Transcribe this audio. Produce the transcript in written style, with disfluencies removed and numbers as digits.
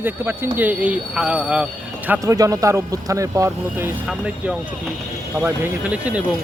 দেখতে পাচ্ছেন যে এই ছাত্র জনতার অভ্যুত্থানের পর মূলত এই সামনের যে অংশটি সবাই ভেঙে ফেলেছেন এবং।